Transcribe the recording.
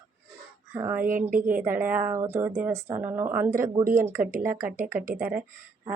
ಎಂಡಿಗೆ ಇದ್ದಾಳೆ. ಹೌದು, ದೇವಸ್ಥಾನನೂ ಅಂದರೆ ಗುಡಿ ಏನು ಕಟ್ಟಿಲ್ಲ, ಕಟ್ಟೆ ಕಟ್ಟಿದ್ದಾರೆ.